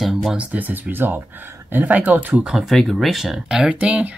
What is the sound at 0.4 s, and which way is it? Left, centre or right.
Speech, right.